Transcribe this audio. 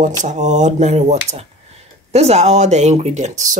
Water or ordinary water. These are all the ingredients.